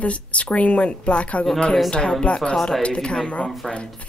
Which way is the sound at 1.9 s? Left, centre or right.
Left.